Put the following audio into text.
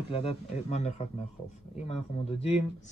לדעת מה המרחק מהחוף. אם אנחנו מודדים.